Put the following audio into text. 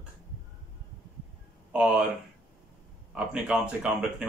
और अपने काम से काम रखने।